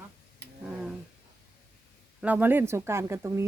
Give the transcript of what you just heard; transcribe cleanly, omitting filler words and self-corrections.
เรามาเล่นสงกรานต์กันตรงนี้